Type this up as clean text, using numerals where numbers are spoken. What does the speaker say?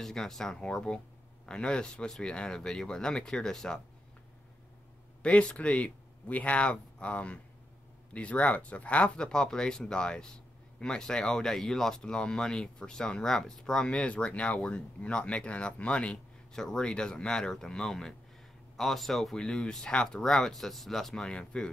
This is going to sound horrible. I know this is supposed to be the end of the video, but let me clear this up. Basically, we have these rabbits. If half of the population dies, you might say, oh, that you lost a lot of money for selling rabbits. The problem is, right now, we're not making enough money, so it really doesn't matter at the moment. Also, if we lose half the rabbits, that's less money on food.